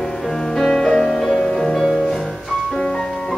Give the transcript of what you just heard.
(no speech)